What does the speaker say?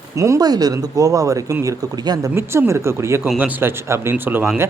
மும்பையிலிருந்து கோவா வரைக்கும் இருக்கக்கூடிய அந்த மிச்சம் இருக்கக்கூடிய கொங்கன் ஸ்லட்ஜ் அப்படின்னு சொல்லுவாங்க.